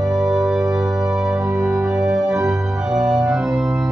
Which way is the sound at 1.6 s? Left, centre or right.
Centre.